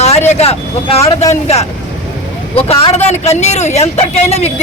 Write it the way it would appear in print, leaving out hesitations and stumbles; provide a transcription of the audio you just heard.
భార్యగా, ఒక ఆడదానిగా, ఒక ఆడదాని కన్నీరు ఎంతకైనా మీకు.